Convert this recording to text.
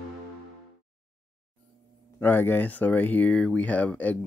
Alright guys, so right here we have egg